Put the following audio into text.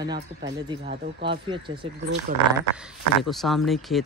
मैंने आपको पहले दिखाया था, वो काफ़ी अच्छे से ग्रो कर रहा है। ये देखो सामने खेत।